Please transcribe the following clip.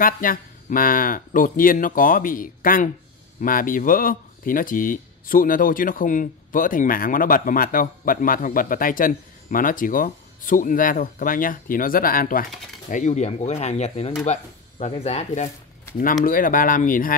Cắt nhá, mà đột nhiên nó có bị căng mà bị vỡ thì nó chỉ sụn ra thôi, chứ nó không vỡ thành mảng mà nó bật vào mặt đâu, bật mặt hoặc bật vào tay chân, mà nó chỉ có sụn ra thôi các bác nhá, thì nó rất là an toàn. Đấy, ưu điểm của cái hàng Nhật thì nó như vậy. Và cái giá thì đây, 5 lưỡi là 35.000.